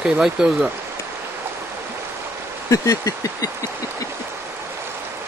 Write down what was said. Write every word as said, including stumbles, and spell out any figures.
Okay, light those up.